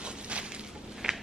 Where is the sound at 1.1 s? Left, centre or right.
Right.